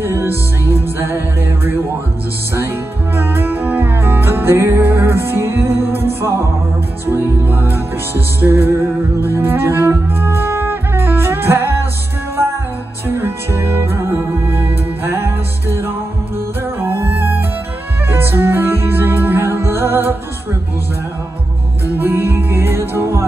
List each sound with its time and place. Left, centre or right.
0.0 s music: right
3.2 s music: right
4.8 s music: right
13.0 s music: right
21.9 s music: right